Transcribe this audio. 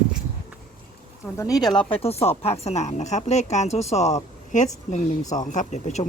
ส่วนตอนนี้เดี๋ยวเราไปทดสอบภาคสนามนะครับ เลขการทดสอบ H112 ครับ เดี๋ยวไปชม